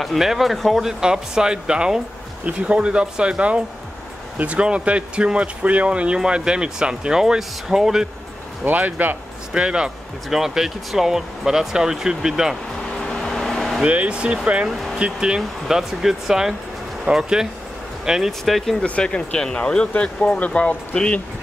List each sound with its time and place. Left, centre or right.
0.0 s speech: centre
1.0 s speech: centre
8.6 s speech: right
9.5 s speech: centre
10.3 s speech: centre
13.0 s vehicle: centre
13.8 s speech: right
18.4 s speech: centre
18.9 s speech: left